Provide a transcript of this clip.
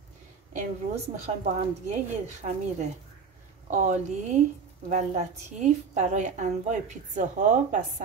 امروز می‌خوایم با هم دیگه یه خمیر عالی و لطیف برای انواع پیتزاها و.